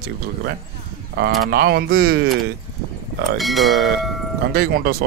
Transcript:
இருக்கிறேன். நான் வந்து இந்த கங்கை கொண்ட.